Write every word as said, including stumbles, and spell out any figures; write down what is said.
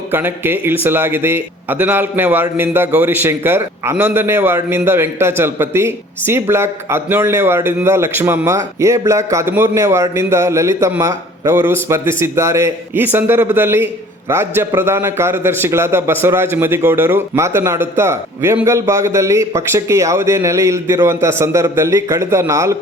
ಕಣಕ್ಕೆ ಇಳಿಸಲಾಗಿದೆ. ಹದಿನಾಲ್ಕನೇ ವಾರ್ಡ್ನಿಂದ ಗೌರಿಶಂಕರ್, ಹನ್ನೊಂದನೇ ವಾರ್ಡ್ನಿಂದ ವೆಂಕಟಾಚಲಪತಿ, ಸಿ ಬ್ಲಾಕ್ ಹದಿನೇಳನೇ ವಾರ್ಡ್ನಿಂದ ಲಕ್ಷ್ಮಮ್ಮ, ಎ ಬ್ಲಾಕ್ ಹದಿಮೂರನೇ ವಾರ್ಡ್ನಿಂದ ಲಲಿತಮ್ಮ ರವರು ಸ್ಪರ್ಧಿಸಿದ್ದಾರೆ. ಈ ಸಂದರ್ಭದಲ್ಲಿ ರಾಜ್ಯ ಪ್ರಧಾನ ಕಾರ್ಯದರ್ಶಿಗಳಾದ ಬಸವರಾಜ್ ಮದಿಗೌಡರು ಮಾತನಾಡುತ್ತಾ, ವೇಮಗಲ್ ಭಾಗದಲ್ಲಿ ಪಕ್ಷಕ್ಕೆ ಯಾವುದೇ ನೆಲೆ ಇಲ್ಲದಿರುವಂತಹ ಸಂದರ್ಭದಲ್ಲಿ ಕಳೆದ ನಾಲ್ಕು.